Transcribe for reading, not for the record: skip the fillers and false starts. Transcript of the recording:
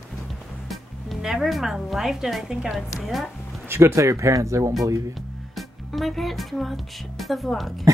Never in my life did I think I would say that. You should go tell your parents, they won't believe you. My parents can watch the vlog.